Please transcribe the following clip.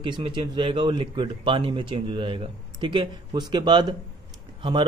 किस में चेंज हो जाएगा, वो लिक्विड पानी में चेंज हो जाएगा, ठीक है। उसके बाद हमारा।